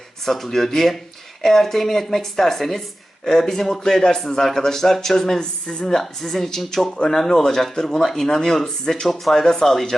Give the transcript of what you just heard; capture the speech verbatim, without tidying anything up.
Satılıyor diye. Eğer temin etmek isterseniz e, bizi mutlu edersiniz arkadaşlar. Çözmeniz sizin, sizin için çok önemli olacaktır. Buna inanıyoruz. Size çok fayda sağlayacak.